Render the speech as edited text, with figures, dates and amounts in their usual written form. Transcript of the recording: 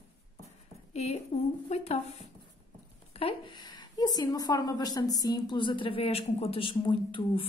é o oitavo. Ok? E assim, de uma forma bastante simples, através com contas muito